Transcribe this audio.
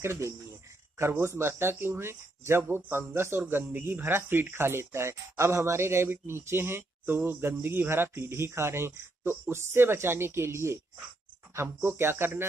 कर देनी है। खरगोश मरता क्यों है? जब वो फंगस और गंदगी भरा फीड खा लेता है। अब हमारे रैबिट नीचे हैं तो वो गंदगी भरा फीड ही खा रहे हैं, तो उससे बचाने के लिए हमको क्या करना।